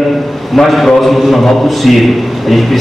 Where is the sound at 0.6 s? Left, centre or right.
Centre.